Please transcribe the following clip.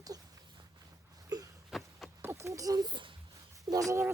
Такі джинси. Бежеві.